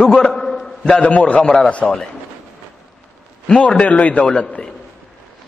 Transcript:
وګور دا د مور غم را رسولې. مور ډېر لوی دولت دی.